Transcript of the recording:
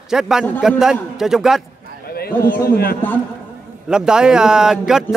Chết banh kịch tính cho chung kết. Lâm tới kết.